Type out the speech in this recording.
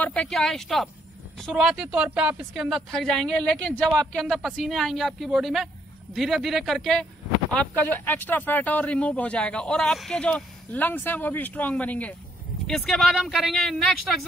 पे क्या है, स्टॉप। शुरुआती तौर पे आप इसके अंदर थक जाएंगे, लेकिन जब आपके अंदर पसीने आएंगे आपकी बॉडी में, धीरे धीरे करके आपका जो एक्स्ट्रा फैट है वो रिमूव हो जाएगा और आपके जो लंग्स हैं वो भी स्ट्रांग बनेंगे। इसके बाद हम करेंगे नेक्स्ट।